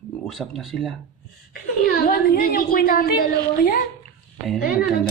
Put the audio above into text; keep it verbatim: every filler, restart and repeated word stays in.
Usap na sila. Ano yan yung queen natin? Ayan. Ayan, nagkanda.